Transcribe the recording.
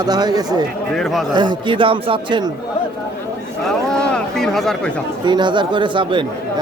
আদা হয়ে গেছে। 1500। কি দাম চাচ্ছেন? 3000 পয়সা। 3000 করে চাবেন।